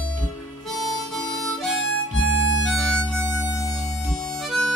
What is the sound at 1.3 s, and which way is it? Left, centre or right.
Harmonica, centre.